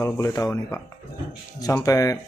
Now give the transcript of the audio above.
Kalau boleh tahu nih Pak, sampai